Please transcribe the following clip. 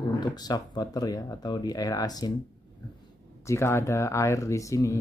Untuk soft water ya, atau di air asin. Jika ada air di sini.